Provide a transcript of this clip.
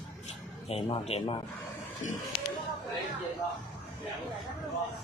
ใหญ่มากใหญ่มาก